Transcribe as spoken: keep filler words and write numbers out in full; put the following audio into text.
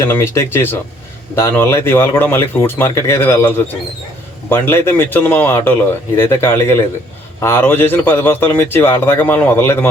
చిన్న మిస్టేక్ చేసాం. దానివల్ల అయితే ఇవాళ కూడా మళ్ళీ ఫ్రూట్స్ మార్కెట్కి అయితే వెళ్ళాల్సి వచ్చింది. బండ్లు అయితే మిర్చి ఉంది మా ఆటోలో, ఇదైతే ఖాళీగా లేదు. ఆ రోజు చేసిన పది బస్తాల మిర్చి వాళ్ళ దాకా మనం వదలలేదు.